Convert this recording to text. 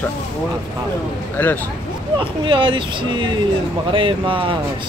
علاش؟ أخويا غادي تمشي المغرب ما.